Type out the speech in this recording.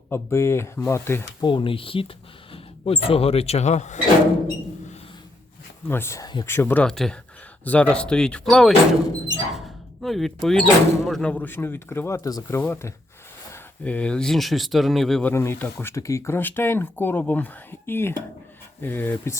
Аби мати повний хід оцього рычага. Ось, якщо брати, зараз стоїть в плаваючому. Ну і відповідно можна вручну відкривати, закривати. З іншої сторони виварений також такий кронштейн коробом і під.